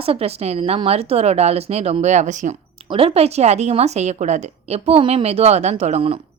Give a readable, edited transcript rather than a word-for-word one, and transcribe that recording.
சுவாச பிரச்சனை இருந்தால் மருத்துவரோட ஆலோசனை ரொம்பவே அவசியம். உடற்பயிற்சி அதிகமாக செய்யக்கூடாது. எப்போவுமே மெதுவாக தான் தொடங்கணும்.